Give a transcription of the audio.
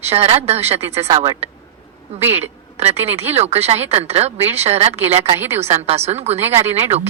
शहरात दहशतीचे सावट. बीड प्रतिनिधी लोकशाही तंत्र. बीड शहरात गेल्या काही दिवसांपासून गुन्हेगारीने डोके.